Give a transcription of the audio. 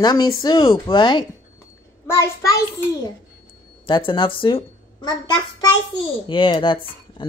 Yummy soup, right? But spicy. That's enough soup? Mom, that's spicy. Yeah, that's